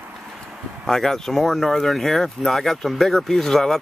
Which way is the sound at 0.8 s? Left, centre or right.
Centre.